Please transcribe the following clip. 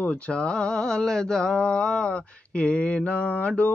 చాలదా ఏనాడు.